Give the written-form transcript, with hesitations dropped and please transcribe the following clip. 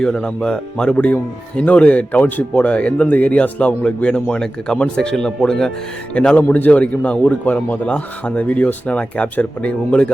வீடியோவில் நம்ம மறுபடியும் இன்னொரு டவுன்ஷிப்போட எந்தெந்த ஏரியாஸ்லாம் உங்களுக்கு வேணுமோ எனக்கு கமெண்ட் செக்ஷனில் போடுங்க. என்னால் முடிஞ்ச வரைக்கும் நான் ஊருக்கு வரும்போதெல்லாம் அந்த வீடியோஸ்லாம் நான் கேப்சர் பண்ணி உங்களுக்கு.